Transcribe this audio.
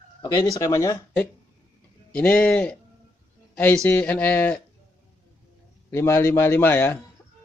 Oke, ini skemanya. Ini IC NE 555 ya.